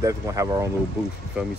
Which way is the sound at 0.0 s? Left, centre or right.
Centre.